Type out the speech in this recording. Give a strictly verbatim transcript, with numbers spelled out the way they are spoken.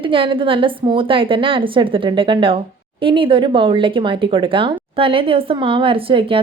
ഞാനിത് നല്ല സ്മൂത്തായി തന്നെ അരച്ചെടുത്തിട്ടുണ്ട്, കണ്ടോ. ഇനി ഇതൊരു ബൗളിലേക്ക് മാറ്റി കൊടുക്കാം. തലേ ദിവസം മാവ് അരച്ച് വെക്കാതെ.